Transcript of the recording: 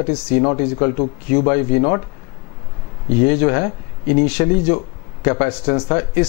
That is C naught is equal to Q by V naught. ये जो है initially जो कैपेसिटेंस था इस।